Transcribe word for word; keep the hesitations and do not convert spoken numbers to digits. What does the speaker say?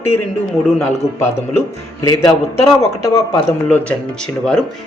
రెండు మూడు నాలుగు పాదములు లేదా ఉత్తర ఒకటవ పాదములో జన్మించిన వారు.